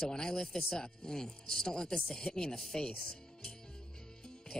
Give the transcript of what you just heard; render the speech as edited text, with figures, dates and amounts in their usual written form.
So when I lift this up, just don't want this to hit me in the face. Okay.